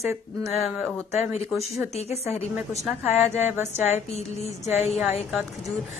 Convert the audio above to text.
से होता है, मेरी कोशिश होती है कि सहरी में कुछ ना खाया जाए, बस चाय पी ली जाए या एक आध खजूर।